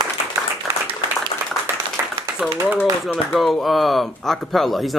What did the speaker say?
So Roro is gonna go a cappella. He's